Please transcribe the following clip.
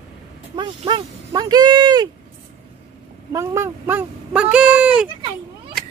Mang, mang, monkey. Mang, mang, mang, monkey.